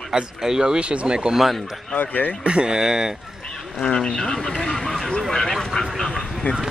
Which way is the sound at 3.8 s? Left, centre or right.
Left.